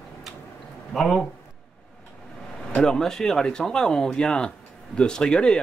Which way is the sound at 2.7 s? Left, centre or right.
Centre.